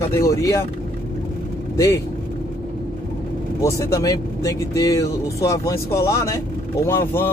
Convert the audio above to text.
Categoria D. Você também tem que ter o sua van escolar, né? Ou uma van.